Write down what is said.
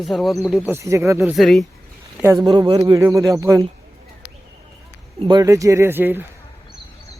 सर्वात मोठी 35 एकरात नर्सरी. त्याचबरोबर व्हिडिओमध्ये आपण बर्ड चेरी असेल.